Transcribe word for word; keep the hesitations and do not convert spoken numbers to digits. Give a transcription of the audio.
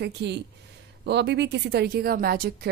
कि वो अभी भी किसी तरीके का मैजिक।